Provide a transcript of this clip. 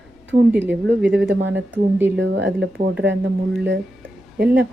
தூண்டில் எவ்வளோ விதவிதமான தூண்டில், அதில் போடுற அந்த முள் எல்லாம்.